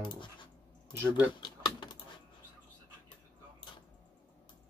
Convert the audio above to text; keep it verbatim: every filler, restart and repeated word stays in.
Je rip.